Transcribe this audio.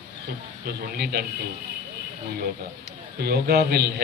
So it was only done to do yoga. So yoga will help.